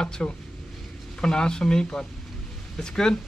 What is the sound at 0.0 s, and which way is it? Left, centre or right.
A man's voice, left.